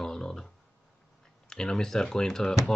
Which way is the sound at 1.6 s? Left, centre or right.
Centre.